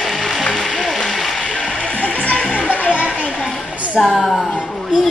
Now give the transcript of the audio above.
Taga saan po ba kayo, Ate Guy? Sa